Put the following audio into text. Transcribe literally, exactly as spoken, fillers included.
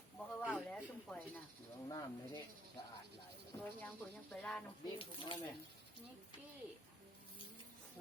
บ่เคยเว้าแล้วซุ่มข่อยน่ะ เหลืองน้ำไม่ได้สะอาดหลาย เพิ่นยังเพิ่นยังไปล่าน้ำ บิ๊กมาแม่ นิกกี้